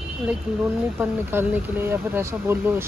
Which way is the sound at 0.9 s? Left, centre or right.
Centre.